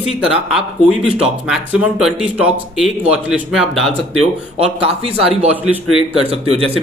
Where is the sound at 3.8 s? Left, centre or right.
Right.